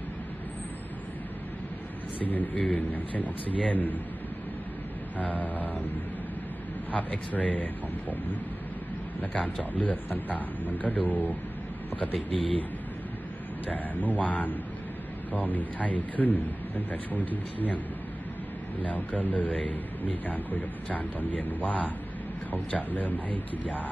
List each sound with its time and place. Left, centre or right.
2.2 s a man's voice: left
5.2 s a man's voice: left
6.9 s a man's voice: left
13.7 s a man's voice: left
18.8 s a man's voice: left